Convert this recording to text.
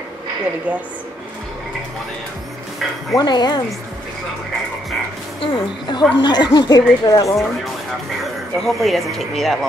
You have a guess? 1 a.m. 1 a.m. I hope I'm not in labor for that long. You're only halfway there. So hopefully it doesn't take me that long.